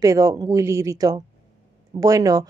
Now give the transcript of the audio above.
Willy gritó. Bueno,